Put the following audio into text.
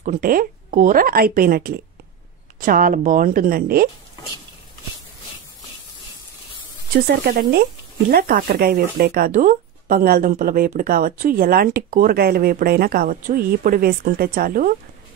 కుంటే కూర అయిపోయినట్లే, చాలా బాగుంటుందండి. చూసారు కదండి, ఇలా కాకరకాయ వేపుడే కాదు, బంగాళదుంపల వేపుడు కావచ్చు, ఎలాంటి కూరగాయల వేపుడైనా కావచ్చు, ఈ పొడి వేసుకుంటే చాలు.